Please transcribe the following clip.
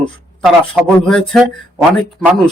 তারা সবল হয়েছে, অনেক মানুষ।